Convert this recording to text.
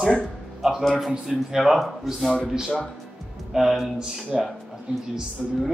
Year. I've learned it from Stephen Taylor, who's now at Odisha, and yeah, I think he's still doing